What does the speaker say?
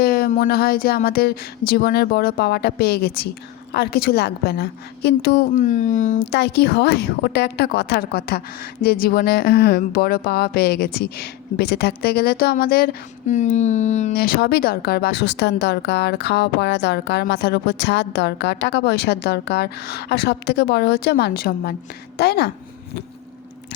মনে হয় যে আমাদের জীবনের বড় পাওয়াটা পেয়ে গেছি, আর কিছু লাগবে না। কিন্তু তাই কি হয়? ওটা একটা কথার কথা যে জীবনে বড় পাওয়া পেয়ে গেছি। বেঁচে থাকতে গেলে তো আমাদের সবই দরকার, বাসস্থান দরকার, খাওয়া পরা দরকার, মাথার উপর ছাদ দরকার, টাকা পয়সার দরকার, আর সবথেকে বড় হচ্ছে মান সম্মান, তাই না?